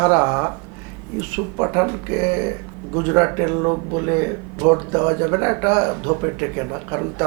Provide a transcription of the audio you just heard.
তারা ইউসুফ পাঠানকে গুজরাটের লোক বলে ভোট দেওয়া যাবে না, এটা ধোপে টেকে না, কারণ।